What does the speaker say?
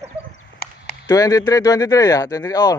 23-23 ya, 23 all.